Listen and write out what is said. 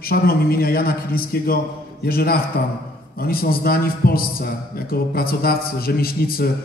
Szablą imienia Jana Kilińskiego Jerzy Rachtan. Oni są znani w Polsce jako pracodawcy, rzemieślnicy.